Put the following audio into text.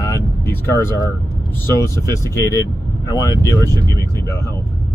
These cars are so sophisticated. I wanted a dealership to give me a clean bill of health.